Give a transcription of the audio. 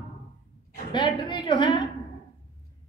Battery जो है।